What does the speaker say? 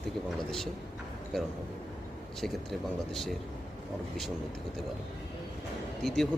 থেকে বাংলাদেশে প্রেরণ হবে। সেক্ষেত্রে বাংলাদেশের অনেক বেশি উন্নতি হতে পারে। তৃতীয়।